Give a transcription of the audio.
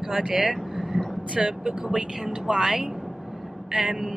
Idea to book a weekend away.